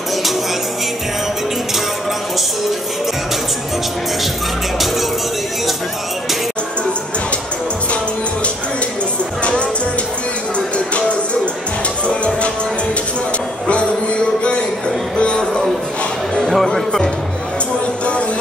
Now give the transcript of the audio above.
Don't know how you get down with them clowns, but I'm a soldier. Got way too much pressure. That put over the years from my